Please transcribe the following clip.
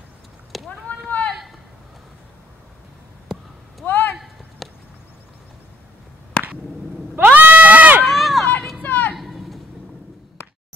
1 1 1. 1. Ball! Inside, inside.